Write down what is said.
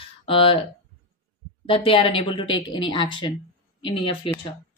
that they are unable to take any action in near future.